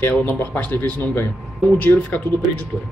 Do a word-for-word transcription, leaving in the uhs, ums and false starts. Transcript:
É, ou na maior parte das vezes não ganham. Então, o dinheiro fica tudo para a editora.